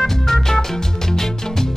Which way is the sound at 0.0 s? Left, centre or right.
Centre.